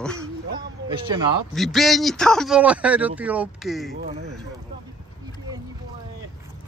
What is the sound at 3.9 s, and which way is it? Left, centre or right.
Speech, right.